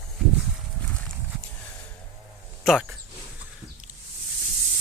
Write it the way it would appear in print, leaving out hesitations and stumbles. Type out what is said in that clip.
Так.